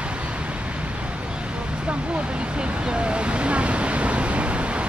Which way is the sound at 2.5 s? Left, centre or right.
Right.